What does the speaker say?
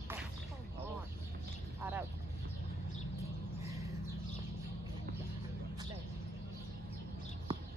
Come on. Out.